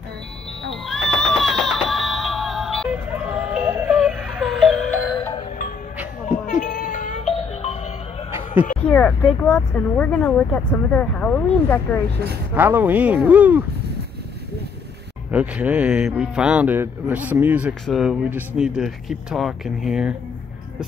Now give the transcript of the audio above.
Here at Big Lots, and we're gonna look at some of their Halloween decorations. Halloween, woo! Okay, we found it. There's some music, so we just need to keep talking here. This